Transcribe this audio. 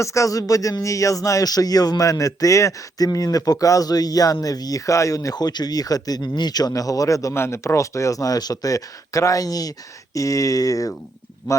Розказуй, Бодя, мені, я знаю, що є в мене ти мені не показуй, я не в'їхаю, не хочу в'їхати, нічого не говори до мене, просто я знаю, що ти крайній і.